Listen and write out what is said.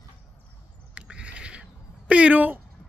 Pero